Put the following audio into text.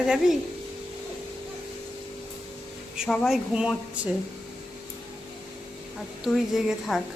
যাবি? সবাই ঘুমোচ্ছে আর তুই জেগে থাক।